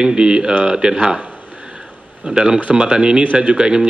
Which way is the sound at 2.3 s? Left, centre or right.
Centre.